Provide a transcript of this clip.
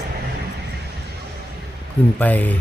ขึ้นไป